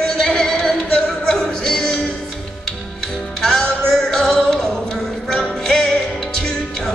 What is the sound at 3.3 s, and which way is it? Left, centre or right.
Music, centre.